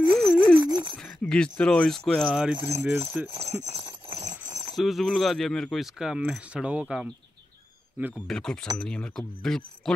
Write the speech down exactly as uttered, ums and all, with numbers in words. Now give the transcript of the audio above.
घिसते रहो इसको यार इतनी देर से। सुबह सुबह लगा दिया मेरे को इस काम में, सड़ा हुआ काम मेरे को बिल्कुल पसंद नहीं है, मेरे को बिल्कुल।